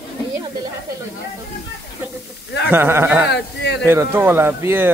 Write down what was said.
Ahí es donde les hace el hoyito. Pero toda la piedra.